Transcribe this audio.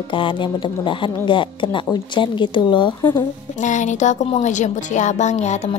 Kan ya, mudah-mudahan nggak kena hujan gitu loh. Nah, ini tuh aku mau ngejemput si abang ya, teman.